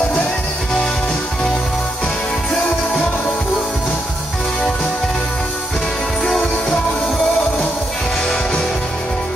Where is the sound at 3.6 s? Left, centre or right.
Centre.